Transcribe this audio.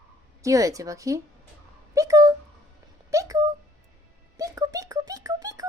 কি হয়েছে পাখি? পিকু পিকু পিকু পিকু পিকু পিকু।